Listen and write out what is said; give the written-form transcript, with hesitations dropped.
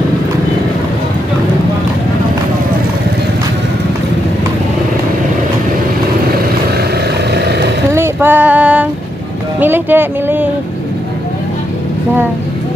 Beli, Bang. Milih, Dek, milih. Nah.